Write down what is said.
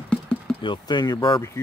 You'll thin your barbecue